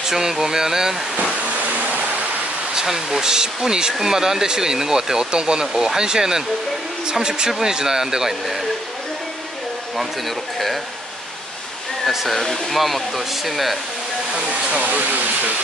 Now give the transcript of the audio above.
중 보면은 참 뭐 10분, 20분마다 한 대씩은 있는 것 같아요. 어떤 거는 1시에는 37분이 지나야 한 대가 있네. 아무튼 이렇게 했어요. 여기 구마모토 시내 현청 홀드스.